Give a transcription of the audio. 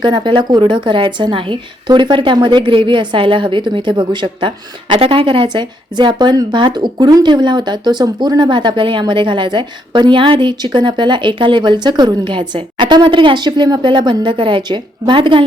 Chicken आपल्याला कोरडं करायचं नाही, थोडीफार त्यामध्ये ग्रेव्ही असायला हवी. तुम्ही इथे बघू शकता. आता काय करायचं आहे, जे आपण भात उकडून ठेवला होता तो संपूर्ण भात आपल्याला यामध्ये घालायचा आहे, पण याआधी चिकन आपल्याला एका लेवलचं करून घ्यायचं आहे. आता मात्र गॅसची फ्लेम आपल्याला बंद करायची आहे. भात.